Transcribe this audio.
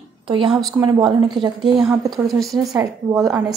तो यहाँ उसको मैंने बॉयल होने के लिए रख दिया। यहाँ पे थोड़े थोड़े से साइड पे बॉयल आने।